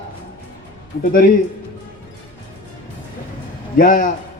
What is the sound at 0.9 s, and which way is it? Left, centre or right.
Speech, left.